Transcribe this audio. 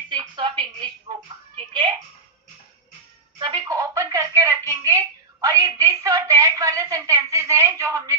6 of English book, ठीक है? सभी को ओपन करके रखेंगे और ये दिस और दैट वाले सेंटेंसेस हैं जो हमने।